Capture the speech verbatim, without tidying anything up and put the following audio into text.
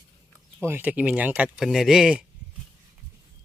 โอ้ยจะกินมันหยังกัดเพิ่นเนี่ยเด้